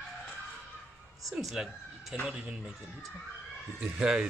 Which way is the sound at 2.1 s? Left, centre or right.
Centre.